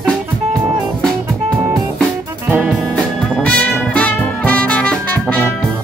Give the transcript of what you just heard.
(no speech)